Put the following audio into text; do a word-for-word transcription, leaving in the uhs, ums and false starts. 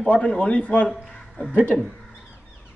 Important only for Britain.